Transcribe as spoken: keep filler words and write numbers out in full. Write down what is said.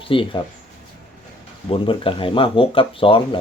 ซี่ครับ บนเพิ่นก็ให้มาหกกับสอง